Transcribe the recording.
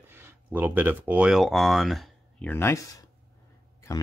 A little bit of oil on your knife.